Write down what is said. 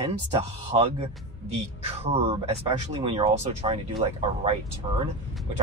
Tends to hug the curb, especially when you're also trying to do like a right turn, which